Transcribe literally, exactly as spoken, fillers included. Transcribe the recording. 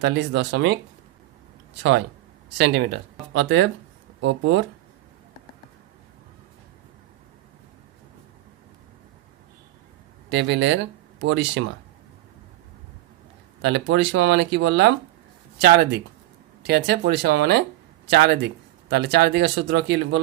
তেতাল্লিশ দশমিক ছয় সেন্টিমিটার। অতএব অপুর টেবিলের পরিসীমা, তাহলে পরিসীমা মানে কি বললাম? চারিদিক, ঠিক আছে? পরিসীমা মানে চারিদিক। তাহলে চারিদিকের সূত্র কি বললাম?